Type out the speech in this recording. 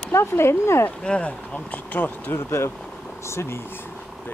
Lovely, isn't it? Yeah, I'm just trying to do a bit of cine.